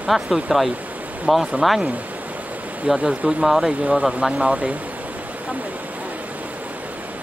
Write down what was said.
ណាស្ទូចត្រីបងសំណាញ់យកទៅស្ទូចមកទេយកតែសំណាញ់មកទេ។